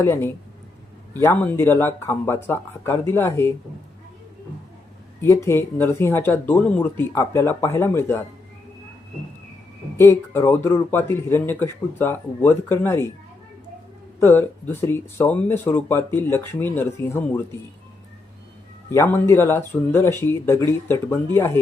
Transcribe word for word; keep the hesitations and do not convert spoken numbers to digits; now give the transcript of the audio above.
झाल्याने या मंदिराला खांबाचा आकार दिला आहे. येथे नरसिंहाच्या दोन मूर्ती आपल्याला पाहायला मिळतात. एक रौद्र रूपातील हिरण्यकश्यपूचा वध करणारी, तर दुसरी सौम्य स्वरूपातील लक्ष्मी नरसिंह मूर्ती. या मंदिराला सुंदर अशी दगडी तटबंदी आहे.